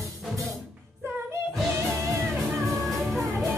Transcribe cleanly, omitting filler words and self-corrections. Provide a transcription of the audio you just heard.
寂しい。